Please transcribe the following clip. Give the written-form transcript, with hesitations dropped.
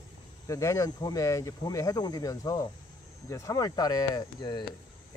내년 봄에 이제 봄에 해동되면서 이제 3월 달에 이제.